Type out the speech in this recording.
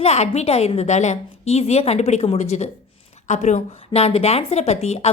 Admit ஆகியிருந்ததால் ஈஸியாக கண்டுபிடிக்க முடிஞ்சுது. அப்புறம் நான் அந்த டான்ஸரை பற்றி.